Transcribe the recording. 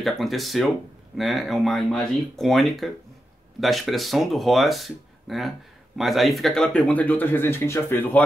Que aconteceu, né? É uma imagem icônica da expressão do Rossi, né? Mas aí fica aquela pergunta de outras resenhas que a gente já fez. O Rossi